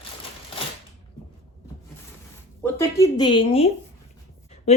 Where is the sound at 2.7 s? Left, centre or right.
Centre.